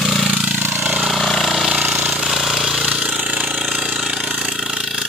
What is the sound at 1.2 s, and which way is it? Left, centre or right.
Vehicle, centre.